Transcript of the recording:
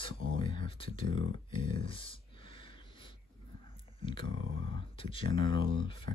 So all we have to do is go to general.